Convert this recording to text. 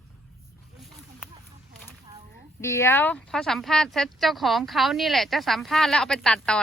เดี๋ยวพอสัมภาษณ์เสร็จเจ้าของเขานี่แหละจะสัมภาษณ์แล้วเอาไปตัดต่อ